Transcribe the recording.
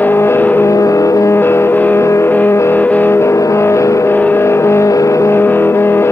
(no speech)